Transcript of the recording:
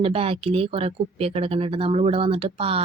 ബാക്കിൽ കുറേ കുപ്പിയൊക്കെ കിടക്കുന്നുണ്ട്. നമ്മളിവിടെ വന്നിട്ട്.